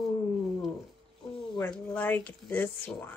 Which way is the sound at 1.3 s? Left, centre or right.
Centre.